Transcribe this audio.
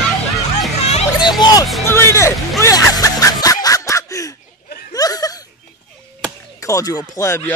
Look at him walk! Look what he did! Look at Called you a pleb, yo.